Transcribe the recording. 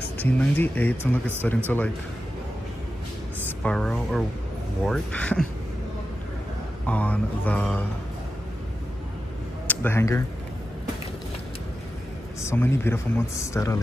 $16.98, and look, it's starting to like spiral or warp on the hanger. So many beautiful monstera.